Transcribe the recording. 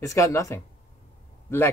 It's got nothing.